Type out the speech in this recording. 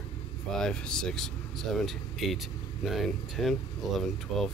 5, 6, 7, 8, 9, 10, 11, 12,